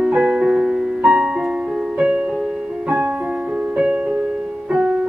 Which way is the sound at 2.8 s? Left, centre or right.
Right.